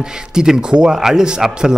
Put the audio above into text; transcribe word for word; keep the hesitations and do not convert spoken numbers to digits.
Die dem Chor alles abverlangen,